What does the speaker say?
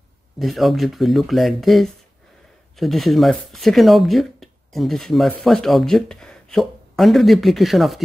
This object will look like this. So this is my second object and this is my first object. So under the application of